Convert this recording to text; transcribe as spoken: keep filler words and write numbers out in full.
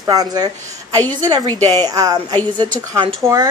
Bronzer. I use it every day. Um, I use it to contour.